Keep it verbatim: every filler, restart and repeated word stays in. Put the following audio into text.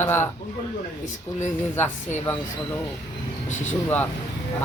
তারা স্কুলে যে যাচ্ছে এবং ছোটো শিশুরা।